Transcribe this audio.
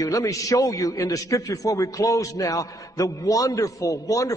Let me show you in the scripture before we close now the wonderful, wonderful